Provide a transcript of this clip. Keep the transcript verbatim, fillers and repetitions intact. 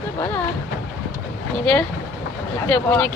Sabarlah. Ni dia. Kita punya.